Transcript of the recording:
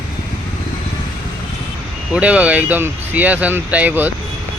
पुढे बघा, एकदम सिंहासन टाईप होत.